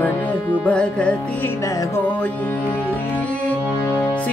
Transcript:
भगति न होई।